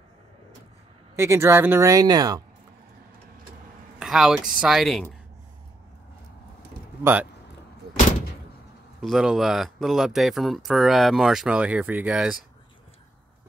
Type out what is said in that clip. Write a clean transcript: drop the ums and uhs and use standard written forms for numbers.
He can drive in the rain now. How exciting. But little update for Marshmallow here for you guys.